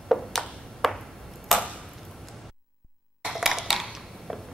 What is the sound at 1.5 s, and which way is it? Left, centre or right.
Chop, centre.